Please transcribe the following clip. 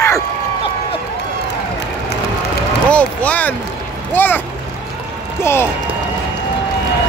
Oh, Vlad, what a goal!